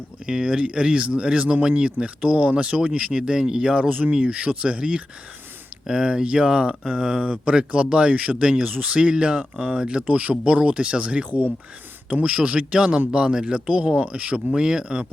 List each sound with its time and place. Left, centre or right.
0.3 s speech: right
3.8 s speech: right
4.3 s speech: right
8.1 s speech: right
8.4 s speech: right
8.6 s speech: right
8.9 s speech: right
10.1 s speech: right
12.7 s speech: right